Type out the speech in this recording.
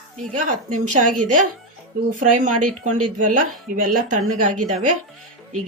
ಈಗ 10 ನಿಮಿಷ ಆಗಿದೆ. ಇವು ಫ್ರೈ ಮಾಡಿ ಇಟ್ಕೊಂಡಿದ್ವಲ್ಲ, ಇವೆಲ್ಲ ತಣ್ಣಗಾಗಿದ್ದಾವೆ. ಈಗ.